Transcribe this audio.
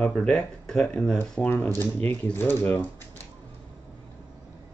Upper Deck, cut in the form of the Yankees logo.